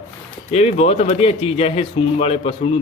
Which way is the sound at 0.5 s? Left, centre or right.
Left.